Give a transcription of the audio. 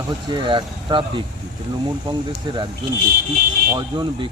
হচ্ছে একটা ব্যক্তি, তৃণমূল কংগ্রেসের একজন ব্যক্তি, ছজন।